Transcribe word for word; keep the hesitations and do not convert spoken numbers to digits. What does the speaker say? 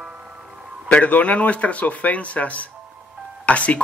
Perdona nuestras ofensas, así